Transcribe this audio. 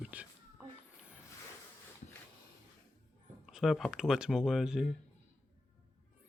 그치. 서야 밥도 같이 먹어야지.